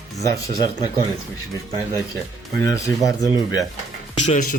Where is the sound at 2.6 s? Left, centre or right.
Centre.